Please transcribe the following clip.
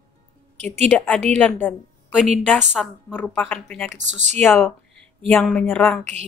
Ketidakadilan dan penindasan merupakan penyakit sosial yang menyerang kehidupan.